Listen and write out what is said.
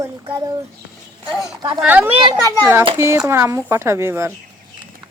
রাফি, তোমার আম্মু পাঠাবে এবার।